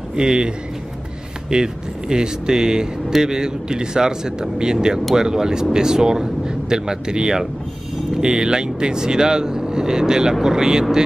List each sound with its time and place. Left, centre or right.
0.1 s a man's voice: right
1.5 s speech: centre